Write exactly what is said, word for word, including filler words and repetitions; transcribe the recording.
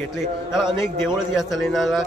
घेतली जाल्यार अनेक देवळां जी आसतलीं नाजाल्यार.